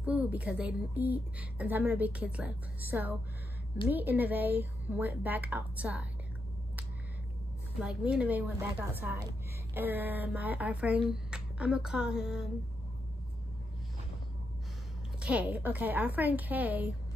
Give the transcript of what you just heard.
Food because they didn't eat, and some of the big kids left. So me and Nevaeh went back outside. Like, me and Nevaeh went back outside, and our friend, I'm gonna call him Kay. Okay, our friend Kay.